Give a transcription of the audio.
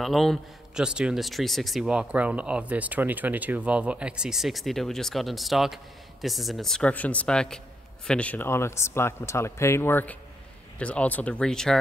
Alone, just doing this 360 walk round of this 2022 Volvo XC60 that we just got in stock. This is an inscription spec, finished in onyx black metallic paintwork. There's also the recharge.